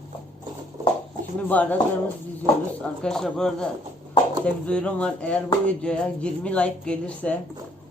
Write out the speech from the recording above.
Şimdi bardaklarımızı diziyoruz. Arkadaşlar, bu arada size bir duyurum var. Eğer bu videoya 20 like gelirse.